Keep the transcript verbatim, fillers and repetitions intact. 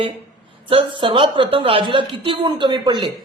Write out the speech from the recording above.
तर सर्वात प्रथम राजूला किती गुण कमी पडले?